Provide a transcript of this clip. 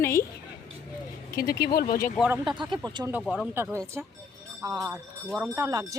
নেই, কিন্তু কি বলবো যে গরমটা থাকে, প্রচণ্ড গরমটা রয়েছে, আর গরমটাও লাগছে।